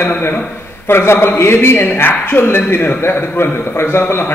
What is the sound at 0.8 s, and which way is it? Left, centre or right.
A man's voice, left.